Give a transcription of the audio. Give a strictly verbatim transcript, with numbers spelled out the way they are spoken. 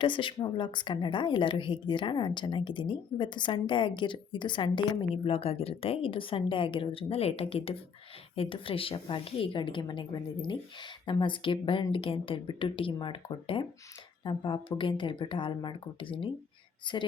To Sushma vlogs Kannada. ಎಲ್ಲರೂ ಹೇಗಿದ್ದೀರಾ? ನಾನು ಚೆನ್ನಾಗಿದ್ದೀನಿ. ಇವತ್ತು ಸಂಡೇ ಆಗಿರ್ ಇದು ಸಂಡೇಯ ಮಿನಿ ವ್ಲಾಗ್ ಆಗಿರುತ್ತೆ. ಇದು ಸಂಡೇ ಆಗಿರೋದ್ರಿಂದ ಲೇಟಾಗಿ ಎದ್ದು ಎದ್ದು ಫ್ರೆಶ್ ಅಪ್ ಆಗಿ ಈಗ ಅಡುಗೆ ಮನೆಗೆ ಬಂದಿದ್ದೀನಿ. ನಮ್ಮ ಹಸ್ಬೆಂಡ್ಗೆ ಅಂತ ಹೇಳ್ಬಿಟ್ಟು ಟೀ ಮಾಡಿಕೊಟ್ಟೆ, ನಮ್ಮ ಪಾಪುಗೆ ಅಂತ ಹೇಳ್ಬಿಟ್ಟು ಹಾಲು ಮಾಡಿಕೊಟ್ಟಿದ್ದೀನಿ. ಸರಿ.